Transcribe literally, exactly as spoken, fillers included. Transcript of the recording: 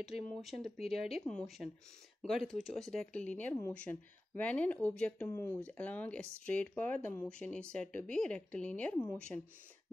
Motion تہٕ periodic motion. گۄڈنٮ۪تھ وٕچھو أسۍ rectilinear motion. When an object moves along a straight path, the motion is said to be rectilinear motion.